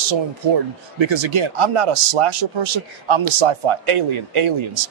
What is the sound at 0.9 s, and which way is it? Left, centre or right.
Speech, right.